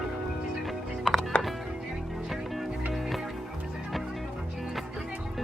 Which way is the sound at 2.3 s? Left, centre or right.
Centre.